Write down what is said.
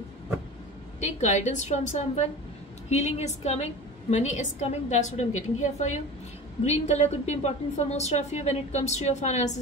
Take guidance from someone. Healing is coming. Money is coming. That's what I'm getting here for you. Green color could be important for most of you when it comes to your finances.